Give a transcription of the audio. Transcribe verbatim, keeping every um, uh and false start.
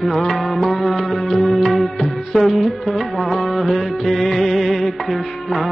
नामानी संत वाहते कृष्णा.